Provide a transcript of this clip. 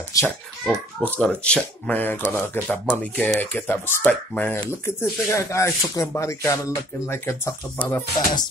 Check. Oh, what's gonna check, man? Gonna get that money, get that respect, man. Look at this guy talking about it, gotta looking like I talk about a fast.